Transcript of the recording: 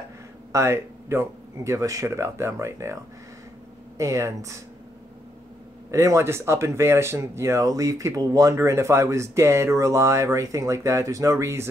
I don't give a shit about them right now. And I didn't want to just up and vanish and, you know, leave people wondering if I was dead or alive or anything like that. There's no reason.